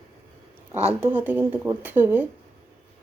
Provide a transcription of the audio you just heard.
আলতো হাতে কিন্তু করতে হবে।